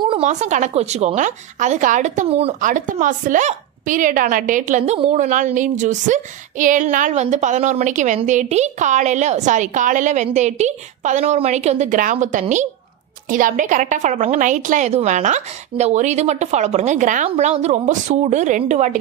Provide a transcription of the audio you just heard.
3 மாதம் கணக்கு வச்சுக்கோங்க. அதுக்கு அடுத்த மாதத்தில் பீரியட் ஆன டேட்லேருந்து 3 நாள் நீம் ஜூஸு, 7 நாள் வந்து 11 மணிக்கு வெந்தய டீ, காலையில் வெந்தய டீ, 11 மணிக்கு வந்து கிராம்பு தண்ணி. இதை அப்படியே கரெக்டாக ஃபாலோ பண்ணுங்கள். நைட்லாம் எதுவும் வேணாம், இந்த ஒரு இது மட்டும் ஃபாலோ பண்ணுங்கள். கிராம்புலாம் வந்து ரொம்ப சூடு, 2 வாட்டி.